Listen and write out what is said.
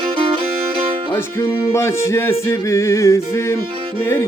Aşkın bahçesi bizim.